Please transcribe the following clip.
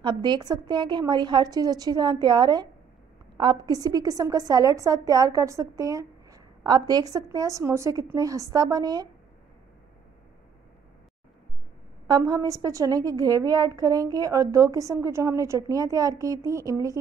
आप देख सकते हैं कि हमारी हर चीज़ अच्छी तरह तैयार है। आप किसी भी किस्म का सैलड साथ तैयार कर सकते हैं। आप देख सकते हैं समोसे कितने खस्ता बने हैं। अब हम इस पर चने की ग्रेवी ऐड करेंगे और दो किस्म की जो हमने चटनियाँ तैयार की थी, इमली की।